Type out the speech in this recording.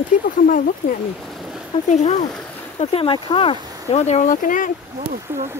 People come by looking at me. I'm thinking, oh, looking at my car. You know what they were looking at? What was looking?